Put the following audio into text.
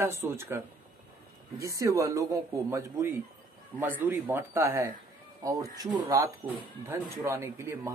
सोचकर जिससे वह लोगों को मजदूरी बांटता है और चोर रात को धन चुराने के लिए।